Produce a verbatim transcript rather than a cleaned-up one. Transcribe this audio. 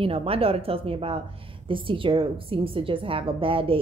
You know, my daughter tells me about this teacher who seems to just have a bad day.